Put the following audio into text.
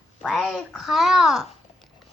빨리 가요.